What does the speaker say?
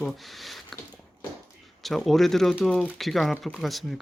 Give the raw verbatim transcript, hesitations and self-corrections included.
자, 오래 들어도 귀가 안 아플 것 같습니까?